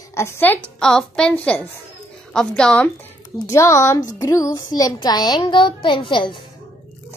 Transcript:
A set of pencils of Dom's Groove Slim Triangle Pencils.